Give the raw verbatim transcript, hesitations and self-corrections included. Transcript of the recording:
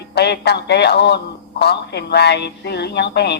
ไปตั้งใจเอาของเส้นไหว้ซื้ออิหยังไปให้